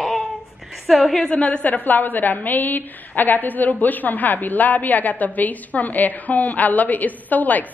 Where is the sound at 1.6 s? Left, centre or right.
Left.